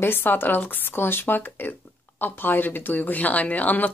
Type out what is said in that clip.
5 saat aralıksız konuşmak apayrı bir duygu yani.